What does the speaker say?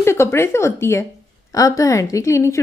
तो कपड़े से होती है, आप तो हैंड से क्लीनिंग।